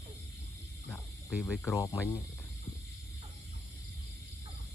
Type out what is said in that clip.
ដាក់ពីរបីគ្រាប់មិញ។